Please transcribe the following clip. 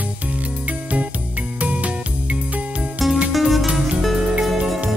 (no speech)